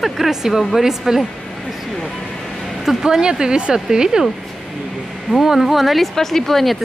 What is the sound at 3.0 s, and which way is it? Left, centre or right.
Speech, centre.